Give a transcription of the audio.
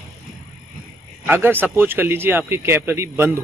अगर सपोज कर लीजिए आपकी कैपिलरी बंद।